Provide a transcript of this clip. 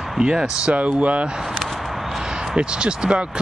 Yeah, so it's just about